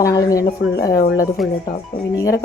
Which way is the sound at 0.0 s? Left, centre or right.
Centre.